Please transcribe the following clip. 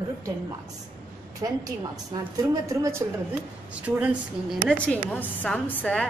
ஒரு 10 marks, 20 marks. நான் திரும்ப திரும்ப சொல்கிறது ஸ்டூடெண்ட்ஸ், நீங்கள் என்ன செய்யணும், சம்ஸை.